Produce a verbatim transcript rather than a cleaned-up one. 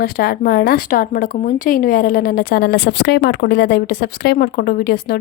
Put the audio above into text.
Start ಮಾಡೋಣ. Start ಮಾಡೋಕ್ಕೂ ಮುಂಚೆ ಇನ್ನು ಯಾರೆಲ್ಲ ನನ್ನ ಚಾನಲ್ನ ಸಬ್ಸ್ಕ್ರೈಬ್ ಮಾಡ್ಕೊಂಡಿಲ್ಲ, ದಯವಿಟ್ಟು ಸಬ್ಸ್ಕ್ರೈಬ್ ಮಾಡಿಕೊಂಡು ವೀಡಿಯೋಸ್ ನೋಡಿ.